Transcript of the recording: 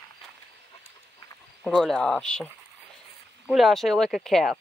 Gulyasha. Gulyasha, you're like a cat.